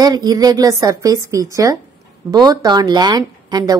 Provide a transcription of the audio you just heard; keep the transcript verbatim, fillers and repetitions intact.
Irregular surface feature both on land and the